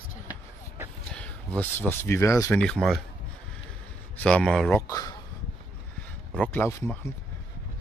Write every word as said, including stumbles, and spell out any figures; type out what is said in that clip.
Was, was, wie wäre es, wenn ich mal, sag mal, Rock, Rocklaufen machen?